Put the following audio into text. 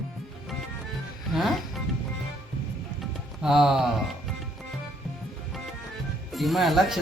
हा हा, ते माझ्या लक्षात.